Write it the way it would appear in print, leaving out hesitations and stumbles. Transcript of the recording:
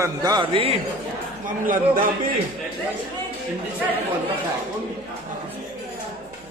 Landa, ri. Ma'am Landa, bi. Hindi sa kwanta ka.